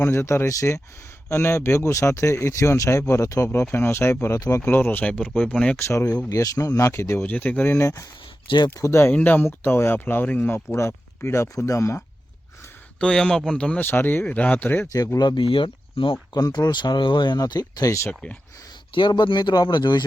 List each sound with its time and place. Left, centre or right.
0.0 s speech: left
4.7 s speech: left
6.3 s speech: left
7.3 s speech: left
7.8 s speech: left
8.4 s speech: left
8.7 s speech: left
9.1 s speech: left
13.0 s speech: centre
13.7 s speech: left
14.9 s speech: left
16.3 s speech: left
18.1 s speech: centre
18.9 s speech: left